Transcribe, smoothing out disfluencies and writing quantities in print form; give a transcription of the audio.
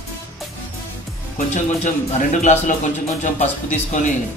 కొంచెం కొంచెం 2 గ్లాసులో కొంచెం కొంచెం పసుపు తీసుకొని.